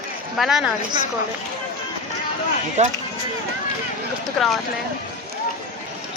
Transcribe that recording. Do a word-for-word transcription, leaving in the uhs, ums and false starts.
Banana తీసుకోవాలి. ఇంకా? గుర్తుకు రావట్లేదు.